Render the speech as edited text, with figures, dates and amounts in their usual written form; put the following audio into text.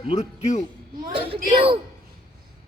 मृत्यू. मृत्यू.